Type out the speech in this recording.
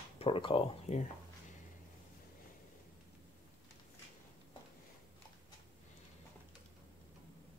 Protocol here.